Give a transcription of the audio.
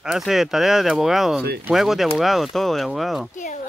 Hace tareas de abogado, Sí. Juegos de abogado, todo de abogado.